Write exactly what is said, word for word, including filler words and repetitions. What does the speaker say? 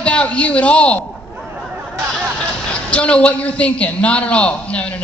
About you at all. Don't know what you're thinking. Not at all. No, no, no.